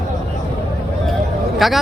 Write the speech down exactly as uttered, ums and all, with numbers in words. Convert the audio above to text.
কাকা।